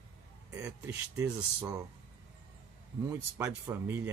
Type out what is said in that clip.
É tristeza só. Muitos pais de família.